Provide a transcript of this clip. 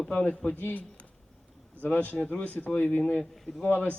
Певних подій, завершення Другої світової війни відбувалася.